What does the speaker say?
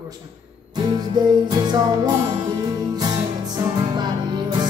These days it's all I wanna be, singing somebody else.